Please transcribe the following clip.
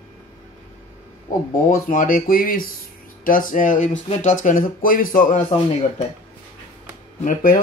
वो बहुत स्मार्ट है, कोई भी टच इसमें टच करने से कोई भी साउंड नहीं करता है। मैंने पहले।